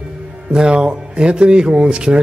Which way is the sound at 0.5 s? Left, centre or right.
Centre.